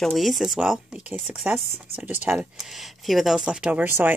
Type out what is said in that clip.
Jolie's as well, EK Success. So I just had a few of those left over. So I